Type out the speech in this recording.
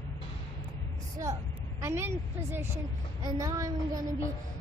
So I'm in position, and now I'm going to be